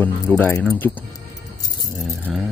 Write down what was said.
Lưu đài nó một chút.